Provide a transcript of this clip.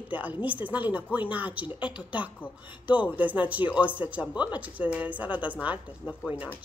Ali niste znali na koji način. Eto tako. To ovdje znači osjećam. Bome ćete sada da znate na koji način.